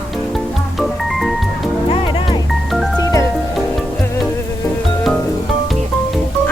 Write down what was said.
ได้ได้ที่เดิม